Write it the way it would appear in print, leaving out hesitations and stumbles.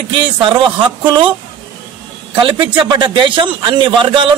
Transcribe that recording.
సర్వ హక్కులు కల్పించబడ్డ దేశం, అన్ని వర్గాలు.